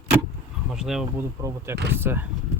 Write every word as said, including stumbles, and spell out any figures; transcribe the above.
Можливо, буду пробувати якось це.